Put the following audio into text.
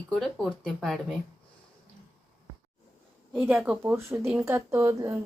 করে পরতে পারবে। এই দেখো, পরশু দিনকার তো।